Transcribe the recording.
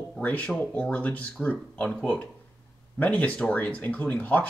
Racial, or religious group, unquote. Many historians, including Hochstetter,